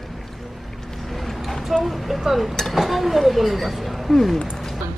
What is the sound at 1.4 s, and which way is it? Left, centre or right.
Vehicle, centre.